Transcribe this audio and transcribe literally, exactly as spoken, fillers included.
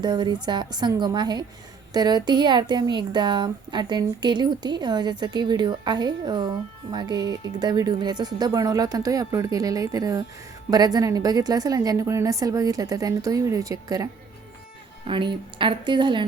गोदावरीचा संगम आहे. तर तीही आरती आम्ही एकदा अटेंड केली होती, ज्याचा की व्हिडिओ आहे. मागे एकदा व्हिडिओ मी त्याचासुद्धा बनवला होता आणि तोही अपलोड केलेला आहे. तर बऱ्याच जणांनी बघितला असेल आणि ज्यांनी कोणी नसेल बघितलं तर त्यांनी तोही व्हिडिओ चेक करा. आणि आरती झाल्यानंतर.